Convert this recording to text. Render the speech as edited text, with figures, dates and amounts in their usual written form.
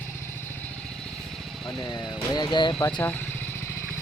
અને વયા જાય પાછા.